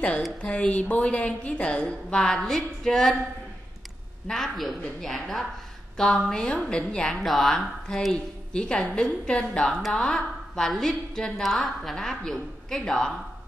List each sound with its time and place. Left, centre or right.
0.5 s a woman's voice: centre
4.3 s a woman's voice: centre